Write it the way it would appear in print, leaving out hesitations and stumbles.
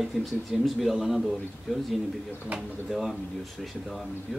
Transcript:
Temsil edeceğimiz bir alana doğru gidiyoruz. Yeni bir yapılanma da devam ediyor, süreçte devam ediyor.